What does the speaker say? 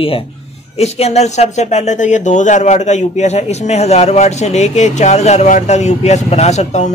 है। इसके अंदर सबसे पहले तो ये 2000 वाट का यूपीएस है। इसमें 1000 वाट से लेके 4000 वाट तक यूपीएस बना सकता हूँ।